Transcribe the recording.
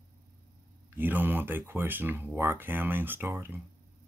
You don't want that question why Cam ain't starting?